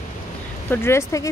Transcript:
তো ড্রেস থেকে।